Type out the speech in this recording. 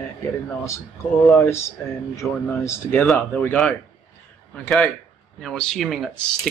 Get in nice and close and join those together. There we go. Okay, now assuming it's